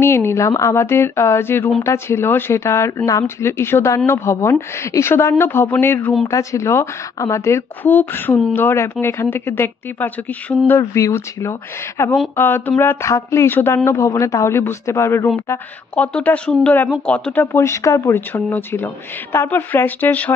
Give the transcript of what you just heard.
নিয়ে নিলাম। আমাদের যে রুমটা ছিল সেটার নাম ছিল ঈশোদান্য ভবন। ঈশোদান্য ভবনের রুমটা ছিল আমাদের খুব সুন্দর এবং এখান থেকে দেখতেই পাচ্ছ কি সুন্দর ভিউ ছিল। এবং তোমরা থাকলে ঈশোদান্য ভবনে তাহলে বুঝতে পারবে রুমটা কতটা সুন্দর এবং কতটা পরিষ্কার পরিচ্ছন্ন ছিল। তারপর ফ্রেশ ট্রেশ।